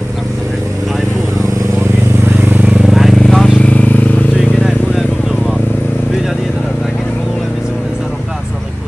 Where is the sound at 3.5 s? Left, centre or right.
Centre.